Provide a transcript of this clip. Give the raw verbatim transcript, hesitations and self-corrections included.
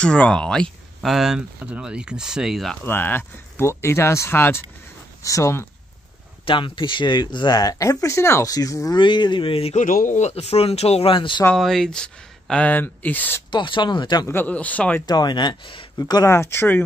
Dry. Um, I don't know whether you can see that there, but it has had some damp issue there. Everything else is really, really good. All at the front, all round the sides. Um, is spot on on the damp. We've got the little side dinette. We've got our true